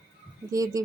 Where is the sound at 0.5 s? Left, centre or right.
Centre.